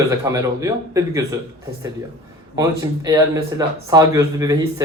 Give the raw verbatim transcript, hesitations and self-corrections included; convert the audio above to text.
Gözde kamera oluyor ve bir gözü test ediyor. Onun için eğer mesela sağ gözlü bir vehiyse.